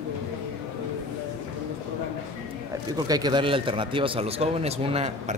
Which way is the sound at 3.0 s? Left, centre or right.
Centre.